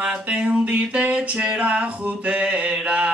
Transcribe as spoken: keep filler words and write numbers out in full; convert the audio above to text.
Ematen dit etxera jutera.